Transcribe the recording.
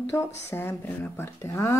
Sempre nella parte alta.